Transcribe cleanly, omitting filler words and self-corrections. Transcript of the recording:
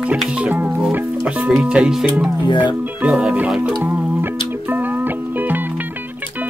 It's just a sweet taste thing. Yeah. You know what they'd be like.